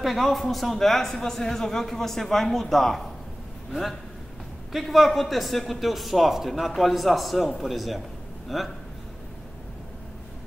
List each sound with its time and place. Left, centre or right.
0.0 s a man's voice: centre
4.7 s a man's voice: centre